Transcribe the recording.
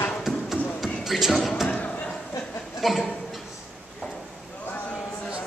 Preacher. 1 minute.